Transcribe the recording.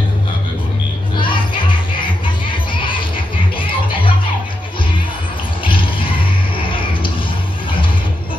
Ave bonita.